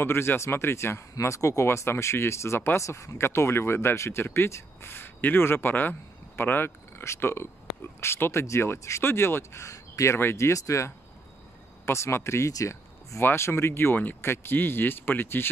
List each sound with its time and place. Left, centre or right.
0.0 s speech: left
1.2 s speech: left
10.1 s speech: left
11.8 s speech: left
12.5 s a sound: left
13.2 s speech: left